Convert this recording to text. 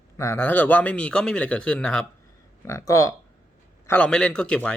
แต่ถ้าเกิดว่าไม่มีก็ไม่มีอะไรเกิดขึ้นนะครับ ก็ ถ้าเราไม่เล่นก็เก็บไว้